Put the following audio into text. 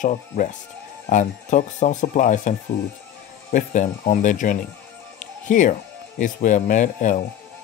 Short rest and took some supplies and food with them on their journey. Here is where Med-El.